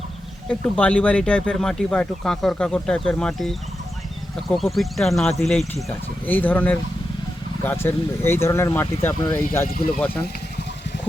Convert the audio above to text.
একটু বালি বালি টাইপের মাটি বা একটু কাঁকর কাঁকর টাইপের মাটি, কোকোপিটটা না দিলেই ঠিক আছে। এই ধরনের গাছের, এই ধরনের মাটিতে আপনারা এই গাছগুলো বসান।